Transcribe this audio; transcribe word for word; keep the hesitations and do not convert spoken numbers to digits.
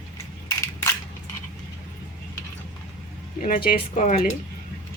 ఇలా చేసుకోవాలి.